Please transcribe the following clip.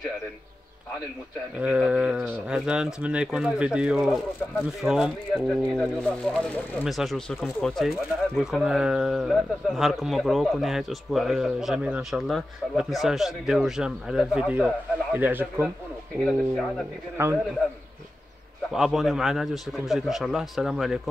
هذا نتمنى يكون الفيديو مفهوم و message وصلكم خوتي. نقول لكم نهاركم مبروك ونهاية أسبوع جميلة ان شاء الله. ما تنساش ديروا j'aime على الفيديو إلى عجبكم وعاون و abonnez معنا ليوصلكم جديد ان شاء الله. السلام عليكم.